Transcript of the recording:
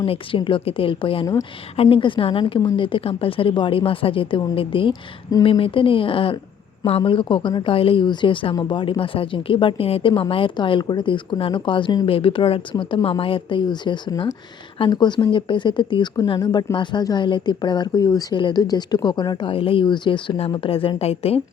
Next ఇంట్లోకి అయితే వెళ్ళిపోయాను. అండ్ ఇంకా స్నానానికి ముందైతే compulsory body massage అయితే ఉండిద్ది. మేమైతే మామూలుగా coconut oil use చేస్తాము బాడీ మసాజింగ్కి. బట్ నేనైతే మమాఎర్త్ ఆయిల్ కూడా తీసుకున్నాను. కాజ్ నేను బేబీ ప్రోడక్ట్స్ మొత్తం మమాఎర్త్ యూజ్ చేస్తున్నా, అందుకోసం అని చెప్పేసి అయితే తీసుకున్నాను. But massage oil అయితే ఇప్పటివరకు యూజ్ చేయలేదు, just coconut oil use చేస్తున్నాము ప్రజెంట్ అయితే.